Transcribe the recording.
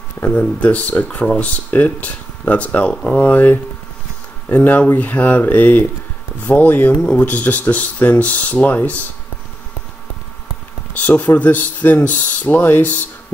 And then this across it, that's Li. And now we have a volume, which is just this thin slice. So for this thin slice,